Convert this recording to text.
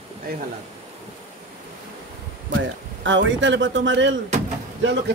Ahí jalado. Vaya, ahorita le voy a tomar él ya lo que